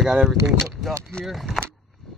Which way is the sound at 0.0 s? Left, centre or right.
Centre.